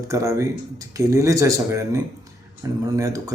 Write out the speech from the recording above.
करावी, ती केलेलीच आहे सगळ्यांनी. आणि म्हणून या दुःख.